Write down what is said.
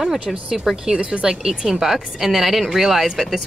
Which is super cute. This was like 18 bucks, and then I didn't realize, but this